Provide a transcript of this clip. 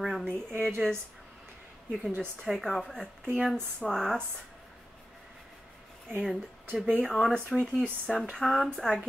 Around the edges, you can just take off a thin slice. And to be honest with you, sometimes I